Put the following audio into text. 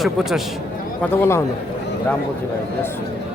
185। কত বলা হলো? দাম বলছি ভাই 150।